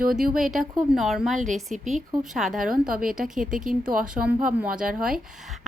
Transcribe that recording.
যদিও বা এটা খুব নর্মাল রেসিপি, খুব সাধারণ, তবে এটা খেতে কিন্তু অসম্ভব মজার হয়।